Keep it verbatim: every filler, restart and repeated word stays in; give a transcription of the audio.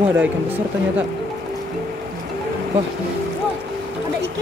Wah, ada ikan besar ternyata. Wah. Wah, ada ikan.